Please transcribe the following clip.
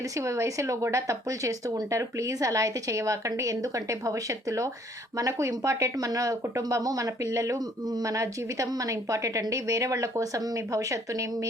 తెలిసి వయసులో కూడా తప్పులు చేస్తూ ఉంటారు. ప్లీజ్ అలా అయితే చేయవాకండి. ఎందుకంటే భవిష్యత్తులో మనకు ఇంపార్టెంట్ మన కుటుంబము, మన పిల్లలు, మన జీవితం మన ఇంపార్టెంట్ అండి. వేరే వాళ్ళ కోసం మీ భవిష్యత్తుని, మీ